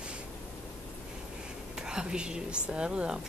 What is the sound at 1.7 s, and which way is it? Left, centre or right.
A woman's voice, centre.